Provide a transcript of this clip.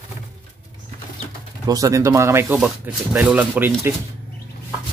Close natin ito mga kamay ko dahil walang kuryente.